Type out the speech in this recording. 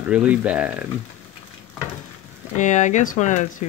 Really bad. Yeah, I guess 1 out of 2.